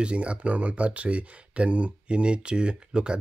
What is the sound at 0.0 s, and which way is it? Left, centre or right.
Speech, right.